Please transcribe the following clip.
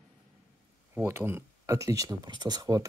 Вот он отлично просто схватывает.